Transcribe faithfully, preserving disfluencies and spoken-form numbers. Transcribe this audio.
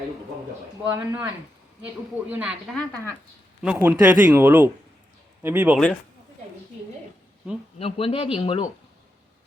บัวมันนอนเฮ็ดอุปุอยู่หนาเป็นตาหักตาหัก น้องคุณเททิ้งเหรอลูกไอ้บี้บอกเลย น้องควรเททิ้งบ่ลูก